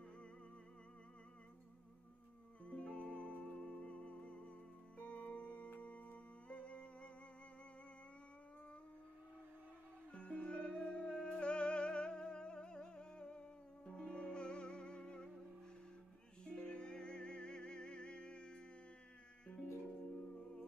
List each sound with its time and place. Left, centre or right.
2.6 s music: left
10.1 s music: left
16.4 s music: centre